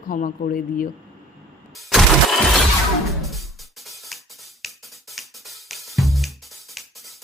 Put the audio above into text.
ক্ষমা করে দিও।